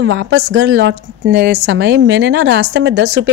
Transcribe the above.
वापस घर लौटने समय मैंने ना रास्ते में 10 रुपये।